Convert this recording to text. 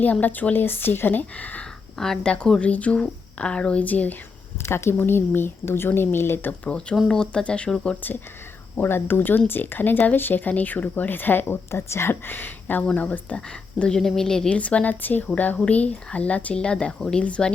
আমরা চলে এসেছি এখানে। আর দেখো রিজু আর ওই যে কাকিমণির মেয়ে দুজনে মিলে তো প্রচণ্ড অত্যাচার শুরু করছে। ওরা দুজন যেখানে যাবে সেখানেই শুরু করে দেয় অত্যাচার, এমন অবস্থা। দুজনে মিলে রিলস বানাচ্ছে, হুড়াহুড়ি হাল্লা চিল্লা। দেখো রিলস বানিয়ে।